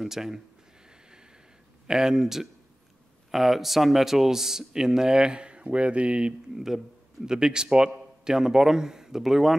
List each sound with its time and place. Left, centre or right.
0.0 s speech: centre
1.9 s speech: centre
6.5 s a man's voice: centre